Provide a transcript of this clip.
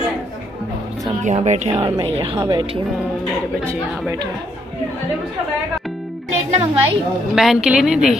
सब यहाँ बैठे हैं और मैं यहाँ बैठी हूँ, मेरे बच्चे यहाँ बैठे हैं। प्लेट ना मंगवाई? बहन के लिए नहीं दी।